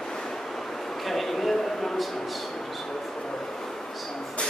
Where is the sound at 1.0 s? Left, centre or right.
Centre.